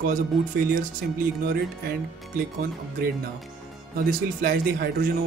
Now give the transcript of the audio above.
Cause a boot failure, so simply ignore it and click on upgrade now. Now this will flash the HydrogenOS